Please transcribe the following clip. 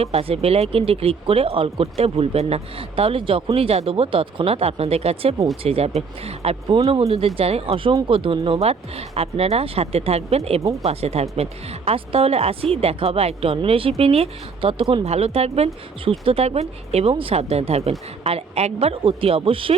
পাশে বেল আইকনটি ক্লিক করে অল করতে ভুলবেন না, তাহলে যখনই যা দেবো তৎক্ষণাৎ আপনাদের কাছে পৌঁছে যাবে। আর পুরনো বন্ধুদের জানাই অসংখ্য ধন্যবাদ, আপনারা সাথে থাকবেন এবং পাশে থাকবেন। আজ তাহলে আসি, দেখা হবে একটি অন্য রেসিপি নিয়ে। ততক্ষণ ভালো থাকবেন, সুস্থ থাকবেন এবং সাবধানে থাকবেন। আর একবার অতি অবশ্যই।